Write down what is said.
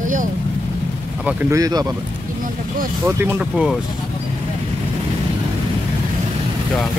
Apa gendoyo itu apa, Mbak? Timun rebus. Oh, timun rebus. Jangkrik.